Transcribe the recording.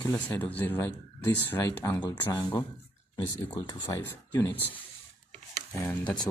Side of this right angle triangle is equal to 5 units, and that's